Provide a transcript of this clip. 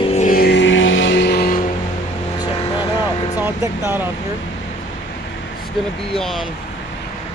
Check that out. It's all decked out out here. It's gonna be on.